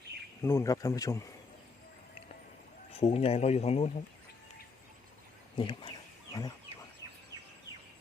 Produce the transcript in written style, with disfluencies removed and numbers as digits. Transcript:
นู่นครับท่านผู้ชม ฝูงใหญ่เราอยู่ทางนู้นครับ นี่ครับมาแล้วมาแล้ว